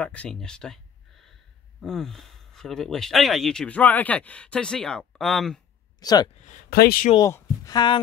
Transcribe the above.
Vaccine yesterday. Feel a bit wished. Anyway, YouTubers, right, okay, take the seat out. So, place your hand.